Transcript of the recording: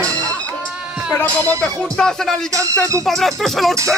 Pero como te juntas en Alicante, tu padrastro es el Ortega.